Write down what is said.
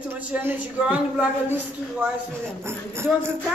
Too much energy. Go around the block at least twice with him. You don't have.